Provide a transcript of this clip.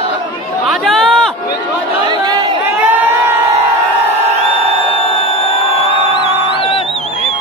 आजा।